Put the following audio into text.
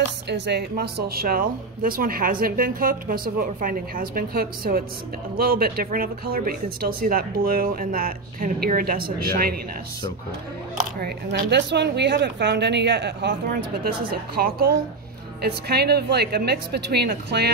This is a mussel shell. This one hasn't been cooked. Most of what we're finding has been cooked, so it's a little bit different of a color, but you can still see that blue and that kind of iridescent shininess. So cool. All right, and then this one, we haven't found any yet at Hawthorne's, but this is a cockle. It's kind of like a mix between a clam